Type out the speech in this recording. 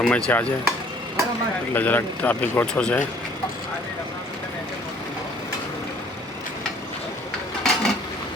સમય છે આજે, એટલે જરાક ટ્રાફિક ઓછો છે.